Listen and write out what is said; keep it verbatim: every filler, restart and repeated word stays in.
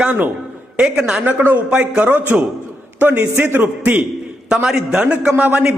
નો એક નાનકડો ઉપાય કરો છો તો નિશ્ચિત રૂપથી તમારી ધન કમાવાની.